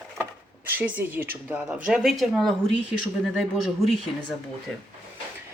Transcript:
Шість яєчок дала. Вже витягнула горіхи, щоб, не дай Боже, горіхи не забути.